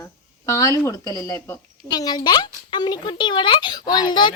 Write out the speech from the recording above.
പാലും കൊടുക്കലില്ല ഇപ്പൊ. ഞങ്ങളുടെ അമ്മിണിക്കുട്ടി ഇവിടെ എന്തോ.